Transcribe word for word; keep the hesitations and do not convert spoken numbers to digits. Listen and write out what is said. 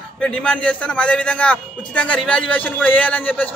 మేము డిమాండ్ చేస్తున్నాం. అదేవిధంగా ఉచితంగా రివాల్యుయేషన్ కూడా వేయాలని చెప్పేసి.